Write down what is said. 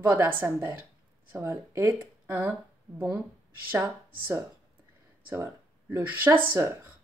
Vadászember. Szóval est un bon chasseur. Szóval le chasseur.